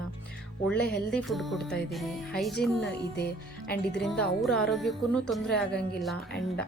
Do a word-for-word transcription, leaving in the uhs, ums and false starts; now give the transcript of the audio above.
ಒಳ್ಳೆ healthy food ಕೊಡ್ತಾ ಇದ್ದೀನಿ, ಹೈಜಿನ್ ಇದೆ ಆ್ಯಂಡ್ ಇದರಿಂದ ಅವ್ರ ಆರೋಗ್ಯಕ್ಕೂ ತೊಂದರೆ ಆಗಂಗಿಲ್ಲ ಆ್ಯಂಡ್.